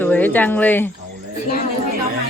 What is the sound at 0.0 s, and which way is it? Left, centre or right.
Speech, centre.